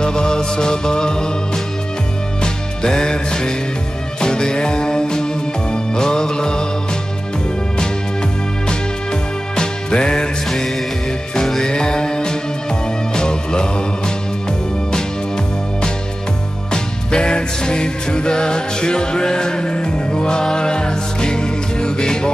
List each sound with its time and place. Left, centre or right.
0.0 s music: centre
8.6 s music: left
11.3 s music: centre